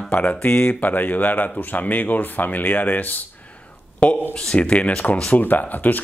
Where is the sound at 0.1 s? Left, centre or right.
Left.